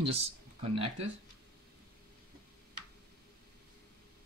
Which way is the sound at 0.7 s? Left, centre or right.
Centre.